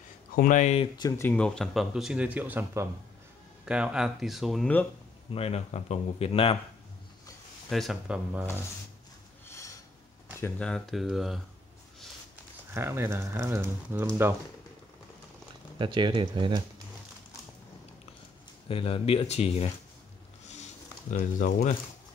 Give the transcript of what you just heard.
Hôm nay chương trình hộp sản phẩm tôi xin giới thiệu sản phẩm cao atiso nước. Hôm nay là sản phẩm của Việt Nam. Đây sản phẩm chuyển ra từ hãng này là hãng ở Lâm Đồng. Các chế có thể thấy này, đây là địa chỉ này, rồi dấu này.